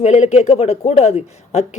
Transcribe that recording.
வேளையில கேட்கப்படக்கூடாது.